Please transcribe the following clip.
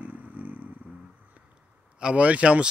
اوایل که همون.